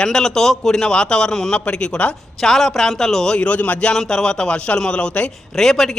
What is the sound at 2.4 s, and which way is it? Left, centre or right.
Speech, centre.